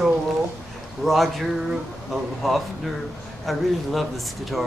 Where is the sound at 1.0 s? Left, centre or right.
Centre.